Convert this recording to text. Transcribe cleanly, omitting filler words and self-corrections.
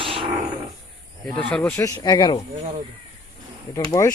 এটা সর্বশেষ 11। 11। এটার বয়স?